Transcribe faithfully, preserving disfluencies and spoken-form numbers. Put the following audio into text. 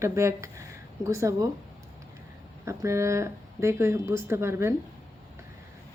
একটা ব্যাগ গুছাবো, আপনারা দেখে বুঝতে পারবেন।